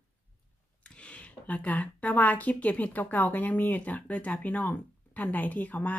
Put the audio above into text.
แล้วก็แต่ว่าคลิปเก็บเห็ดเก่าๆ ก็ยังมีอยู่จ้ะ เด้อจ้าพี่น้อง ท่านใดที่เข้ามา